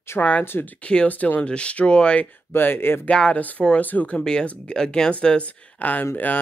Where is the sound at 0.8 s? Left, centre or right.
Left.